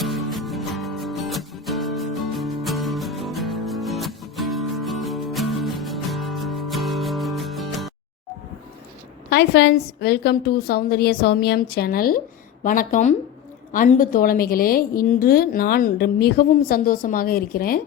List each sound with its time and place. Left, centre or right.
0.0 s music: centre
9.3 s a woman's voice: left